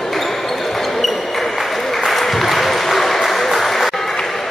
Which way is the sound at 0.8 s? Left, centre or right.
Centre.